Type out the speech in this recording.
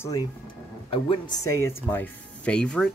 I wouldn't say it's my favorite.